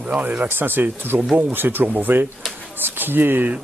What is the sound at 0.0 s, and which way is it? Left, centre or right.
Speech, right.